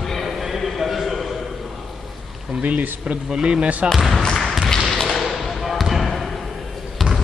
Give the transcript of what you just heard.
Κονδύλης πρώτη βολή μέσα.